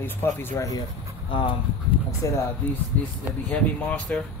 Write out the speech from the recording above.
These puppies right here. Like I said, these the Heavy Monster.